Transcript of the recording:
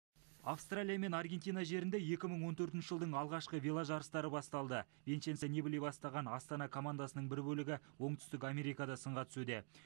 Австралия мен Аргентина жерінде 2014 жылдың алғашқы веложарыстары басталды. Винченцо Нибали бастаған Астана командасының бір бөлігі Оңтүстік Америкада сынға түсуде.